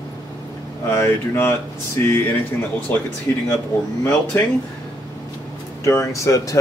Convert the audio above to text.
I do not see anything that looks like it's heating up or melting during said test.